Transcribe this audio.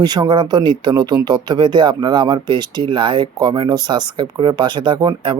সংক্রান্ত নিত্য নতুন তথ্য পেতে আপনারা আমার পেজটি লাইক, কমেন্ট ও সাবস্ক্রাইব করে পাশে থাকুন। এবং